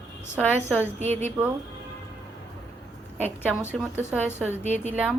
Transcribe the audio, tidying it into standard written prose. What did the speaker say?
Soya sauce দিয়ে দিব, 1 চামচের মতো সয়া সস দিয়ে দিলাম।